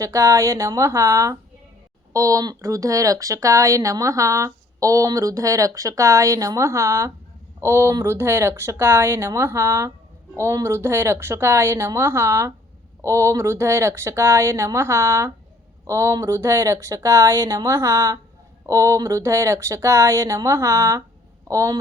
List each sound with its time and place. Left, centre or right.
0.0 s speech: right